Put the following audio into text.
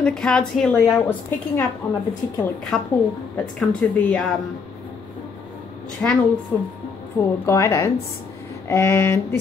The cards here, Leo, was picking up on a particular couple that's come to the channel for guidance, and this